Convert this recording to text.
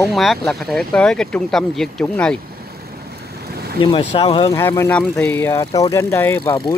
Mát là có thể tới cái trung tâm diệt chủng này. Nhưng mà sau hơn 20 năm thì tôi đến đây vào buổi.